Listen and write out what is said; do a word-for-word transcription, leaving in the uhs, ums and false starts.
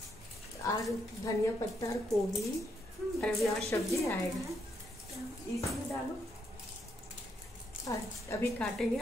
और धनिया पत्ता और गोभी और अभी और सब्जी आएगा, इसी में डालो। और अभी काटेंगे।